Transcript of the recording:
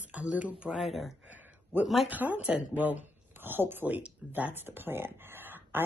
A little brighter with my content. Well, hopefully that's the plan. I